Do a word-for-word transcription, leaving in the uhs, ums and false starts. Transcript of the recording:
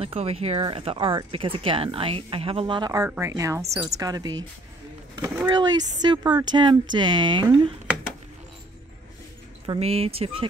Look over here at the art, because again, I, I have a lot of art right now, so it's gotta be really super tempting for me to pick.